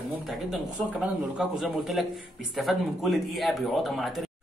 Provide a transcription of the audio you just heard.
ممتع جدا، وخصوصا كمان ان لوكاكو زي ما قلت لك بيستفاد من كل دقيقة بيقعدها مع تيري.